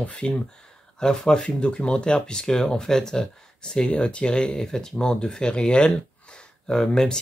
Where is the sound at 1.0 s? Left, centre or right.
Centre.